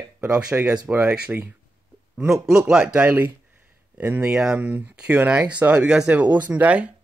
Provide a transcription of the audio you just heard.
But I'll show you guys what I actually look like daily in the Q&A. So I hope you guys have an awesome day.